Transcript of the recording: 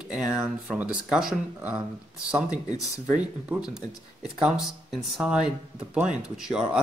And from a discussion, something it's very important. It comes inside the point which you are.